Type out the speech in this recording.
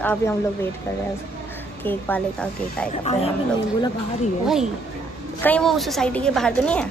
अभी हम लोग वेट कर रहे हैं केक वाले का, केक आएगा फिर हम लोग। बोला बाहर ही है। वही कहीं वो सोसाइटी के बाहर तो नहीं है।